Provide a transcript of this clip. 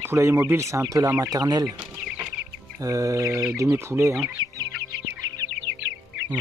Poulailler mobile, c'est un peu la maternelle de mes poulets, hein. Donc,